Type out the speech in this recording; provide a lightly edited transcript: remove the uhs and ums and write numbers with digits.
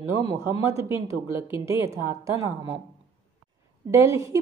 Muhammad bin തുഗ്ലക്കിന്റെ യഥാർത്ഥ നാമം. ഡൽഹി.